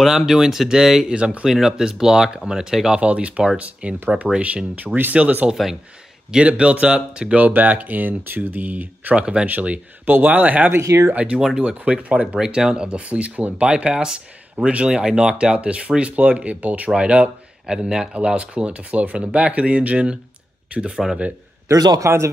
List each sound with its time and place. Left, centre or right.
0.0 s speech: centre
3.0 s speech: right
4.8 s speech: right
5.1 s speech: right
7.3 s speech: right
9.2 s speech: centre
9.5 s speech: right
10.8 s speech: right
11.1 s speech: right
17.6 s speech: centre
21.6 s speech: right